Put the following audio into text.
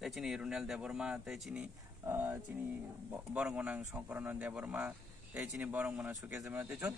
Tei chini Runel Debbarma, tei chini borom gwnang Shankaranand Debbarma, tei chini borom gwnang Sukesh Debbarma, tei joto.